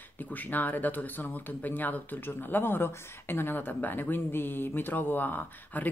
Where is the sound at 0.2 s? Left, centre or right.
Left.